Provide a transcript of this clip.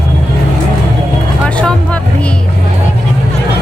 অসম্ভব ভিড়।